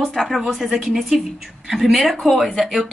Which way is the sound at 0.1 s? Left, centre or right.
Centre.